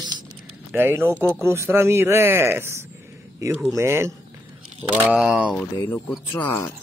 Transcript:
Dinoco Cruz Ramirez. Yuhu man. Wow, Dinoco truck.